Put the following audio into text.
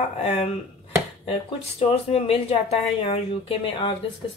कुछ स्टोर्स में मिल जाता है यहाँ यूके में आर्गस के।